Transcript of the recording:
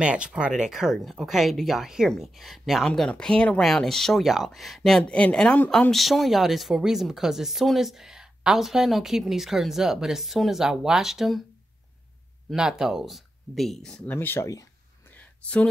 Match part of that curtain. Okay, do y'all hear me? Now I'm gonna pan around and show y'all. Now, and I'm showing y'all this for a reason, because as soon as I was planning on keeping these curtains up, but as soon as I washed them, not those, these, let me show you. As soon